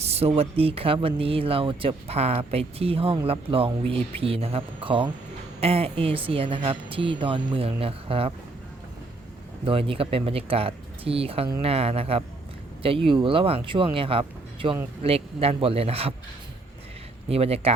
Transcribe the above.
สวัสดีครับวันนี้เราจะพาไปที่ห้องรับรอง VIP นะครับของ Air Asia นะครับที่ดอนเมืองนะครับ โดยนี้ก็เป็นบรรยากาศที่ข้างหน้านะครับ จะอยู่ระหว่างช่วงเนี้ยครับ ช่วงเล็กด้านบนเลยนะครับ นี่บรรยากาศ